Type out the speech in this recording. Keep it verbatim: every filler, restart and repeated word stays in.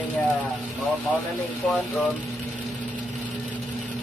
Nga mao mao na ning kuan ron.